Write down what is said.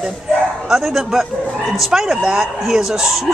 But in spite of that, he is a